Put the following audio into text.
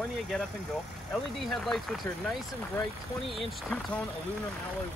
Plenty of get up and go. LED headlights, which are nice and bright, 20-inch two-tone aluminum alloy.